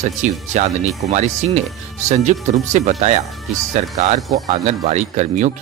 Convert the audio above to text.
सचिव चांदनी कुमारी सिंह ने संयुक्त रूप से बताया कि सरकार को आंगनबाड़ी कर्मियों की।